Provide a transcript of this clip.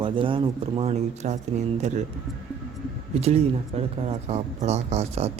વાદળાનું પ્રમાણ ગુજરાતની અંદર વીજળીના કડકડાકા ભડાકા સાથે.